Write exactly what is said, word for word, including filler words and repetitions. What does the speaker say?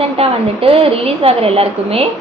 ரீசெண்டாக வந்துட்டு ரிலீஸ் ஆகிற எல்லாருக்குமே.